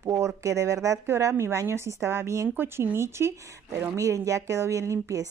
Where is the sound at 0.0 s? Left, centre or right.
Right.